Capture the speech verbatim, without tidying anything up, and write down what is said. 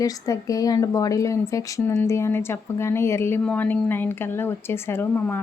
తగ్గాయి అండ్ బాడీలో ఇన్ఫెక్షన్ ఉంది అని చెప్పగానే early morning nine కల్లా వచ్చేసారు మా.